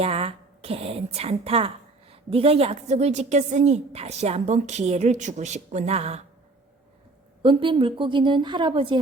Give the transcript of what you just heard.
야, 괜찮다. 네가 약속을 지켰으니 다시 한번 기회를 주고 싶구나. 은빛 물고기는 할아버지의